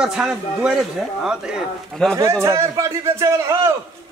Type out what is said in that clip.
छाने दुआरे छै। हां त ए खेलको तो छायर पाठी बेचे वाला हो।